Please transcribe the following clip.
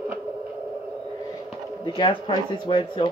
The gas prices went so